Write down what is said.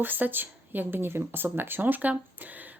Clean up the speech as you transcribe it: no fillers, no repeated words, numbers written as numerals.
Powstać jakby, nie wiem, osobna książka.